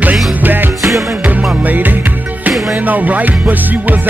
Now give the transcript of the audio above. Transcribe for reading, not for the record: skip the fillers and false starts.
Laid back, chilling with my lady, feeling alright, but she was.